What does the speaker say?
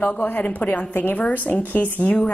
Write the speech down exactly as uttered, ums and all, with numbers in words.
I'll go ahead and put it on Thingiverse in case you